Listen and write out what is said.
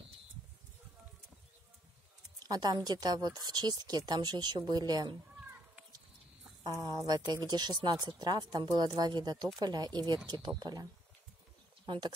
А там где-то вот в чистке, там же еще были, в этой, где 16 трав, там было два вида тополя и ветки тополя. Он так.